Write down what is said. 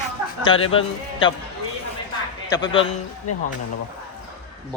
เจ้าได้เบิ่ง เจ้าไปเบิ่งในห้องนั้นหรอบ่